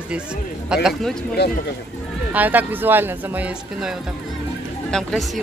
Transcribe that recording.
Здесь отдохнуть можно. А так визуально за моей спиной вот так. Там красиво.